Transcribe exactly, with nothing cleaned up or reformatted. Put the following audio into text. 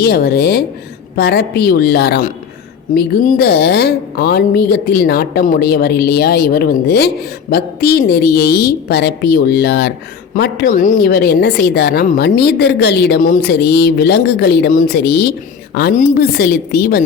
அவர் பரப்பியுள்ளாராம். மிகுந்த ஆன்மீகத்தில் நாட்டம் உடையவர் இல்லையா இவர் வந்து பக்தி நெறியை பரப்பியுள்ளார். மற்றும் இவர் என்ன செய்தார்னா, மனிதர்களிடமும் சரி விலங்குகளிடமும் சரி அன்பு செலுத்தி.